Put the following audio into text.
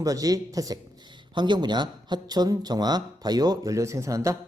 청바지 탈색. 환경 분야 하천 정화, 바이오 연료 생산한다.